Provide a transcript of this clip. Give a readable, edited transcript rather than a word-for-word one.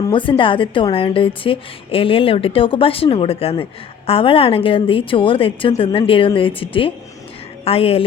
അമ്മൂസിന്റെ ആദ്യത്തെ ഓണായതുകൊണ്ട് വെച്ച് ഇലയെല്ലാം ഇട്ടിട്ട് അവൾക്ക് ഭക്ഷണം കൊടുക്കാമെന്ന്. അവളാണെങ്കിൽ എന്ത് ഈ ചോറ് തെച്ചും തിന്നേണ്ടി വരുമെന്ന് വെച്ചിട്ട് ആ ഇല.